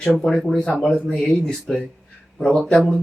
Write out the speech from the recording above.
सक्षमपणे कोणी सांभाळत नाही हेही दिसतंय. प्रवक्त्या म्हणून.